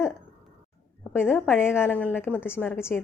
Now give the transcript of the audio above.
അപ്പോൾ ഇത് പഴയ കാലങ്ങളിലൊക്കെ മുത്തശ്ശിമാരൊക്കെ ചെയ്ത്.